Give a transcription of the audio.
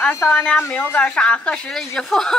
俺嫂俺俩没有个啥合适的衣服。